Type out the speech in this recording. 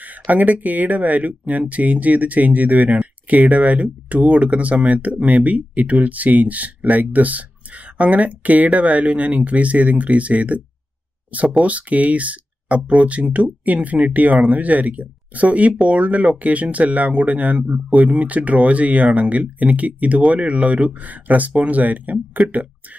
അങ്ങനെ കെയുടെ വാല്യൂ ഞാൻ ചേഞ്ച് ചെയ്ത് ചേഞ്ച് ചെയ്ത് വരികയാണ്. കെയുടെ വാല്യൂ 2 കൊടുക്കുന്ന സമയത്ത് maybe it will change like this. അങ്ങനെ കെയുടെ വാല്യൂ ഞാൻ ഇൻക്രീസ് ചെയ്ത് ഇൻക്രീസ് ചെയ്ത് suppose k is approaching to infinity ആണെന്ന് വിചാരിക്കാം. സോ ഈ പോളിന്റെ ലൊക്കേഷൻസ് എല്ലാം കൂടെ ഞാൻ ഒരുമിച്ച് ഡ്രോ ചെയ്യുകയാണെങ്കിൽ എനിക്ക് ഇതുപോലെയുള്ള ഒരു റെസ്പോൺസ് ആയിരിക്കാം കിട്ടുക.